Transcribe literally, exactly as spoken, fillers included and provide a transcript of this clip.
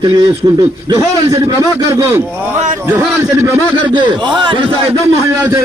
తెలియజేసుకుంటూ జోహార్ అలిశెట్టి ప్రభాకర్ కు, జోహార్ అలిశెట్టి ప్రభాకర్ కు, కొనసాగిద్దాం మహిళల.